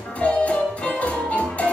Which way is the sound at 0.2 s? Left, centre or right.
Left.